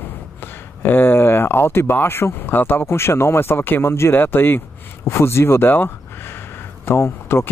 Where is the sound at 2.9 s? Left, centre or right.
Left.